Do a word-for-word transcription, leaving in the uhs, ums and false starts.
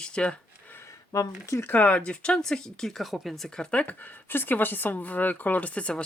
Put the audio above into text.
Mam kilka dziewczęcych i kilka chłopięcych kartek. Wszystkie właśnie są w kolorystyce.